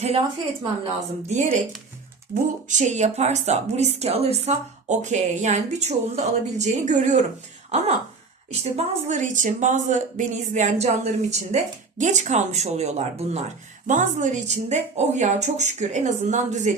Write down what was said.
Telafi etmem lazım diyerek bu şeyi yaparsa, bu riski alırsa okey. Yani birçoğunda alabileceğini görüyorum. Ama işte bazıları için, bazı beni izleyen canlarım için de geç kalmış oluyorlar bunlar. Bazıları için de oh ya çok şükür en azından düzeliyor.